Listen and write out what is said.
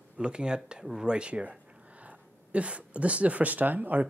looking at right here. If this is your first time or